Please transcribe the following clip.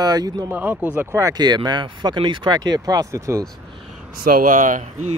You know, my uncle's a crackhead, man. Fucking these crackhead prostitutes. So, he